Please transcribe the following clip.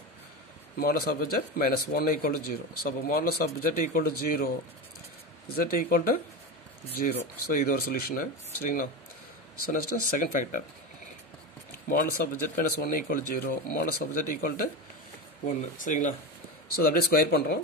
Modulus of z minus 1 equal to 0. So அப்போ modulus of z equal to 0, z equal to 0. So இது ஒரு solution, சரிங்களா? So next second factor, modulus of z minus 1 equal 0, modulus of z equal to 1, சரிங்களா? So அதை அப்படியே square பண்ணுறோம்.